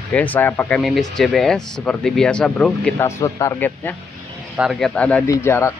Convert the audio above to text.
Oke, saya pakai mimis CBS seperti biasa bro. Kita shoot targetnya. Target ada di jarak